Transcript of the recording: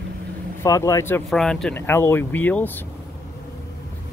Fog lights up front and alloy wheels.